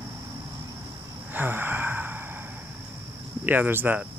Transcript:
Yeah, there's that.